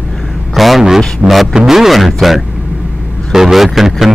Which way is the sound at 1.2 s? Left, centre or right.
Right.